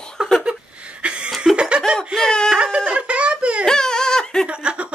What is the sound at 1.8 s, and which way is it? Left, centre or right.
Laughter, centre.